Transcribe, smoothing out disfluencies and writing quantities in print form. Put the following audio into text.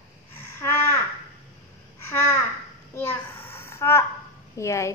Ha. Ha. Ya kha. Ya.